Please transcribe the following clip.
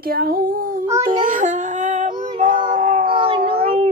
Que aún te amo.